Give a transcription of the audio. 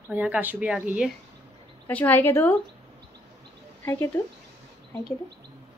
और यहाँ काशू भी आ गई है। काशू हाय कह दो, हाय कह दो, हाय कह दो।